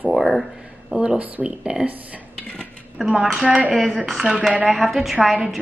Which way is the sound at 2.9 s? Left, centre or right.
Centre.